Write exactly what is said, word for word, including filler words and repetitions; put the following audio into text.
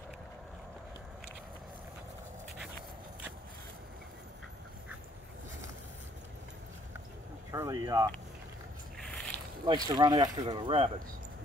Charlie uh, likes to run after the rabbits.